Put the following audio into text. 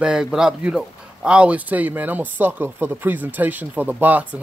Bag, but I always tell you, man, I'm a sucker for the presentation, for the box, and